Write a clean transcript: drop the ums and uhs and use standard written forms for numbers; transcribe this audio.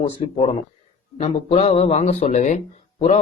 Mostly போடணும். நம்ம புறாவை வாங்க சொல்லவே புறா.